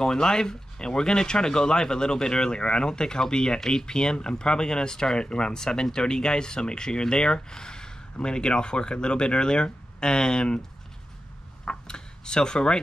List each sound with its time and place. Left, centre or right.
0.0 s speech: left
11.9 s speech: left